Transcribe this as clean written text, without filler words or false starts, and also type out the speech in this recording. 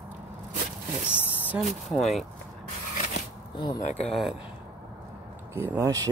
At some point, oh my God, get my shit.